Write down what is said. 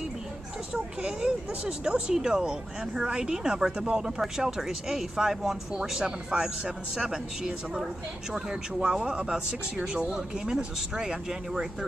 Just okay. This is Dosey Doe, and her ID number at the Baldwin Park Shelter is A5147577. She is a little short-haired Chihuahua, about 6 years old, and came in as a stray on January